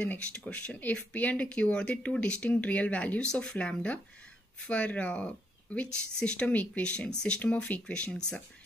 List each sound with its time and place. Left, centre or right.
0.0 s speech: centre